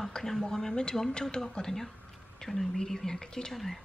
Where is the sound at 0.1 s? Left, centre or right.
Centre.